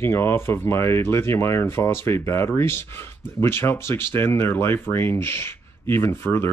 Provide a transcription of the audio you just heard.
Off of my lithium iron phosphate batteries, which helps extend their life range even further.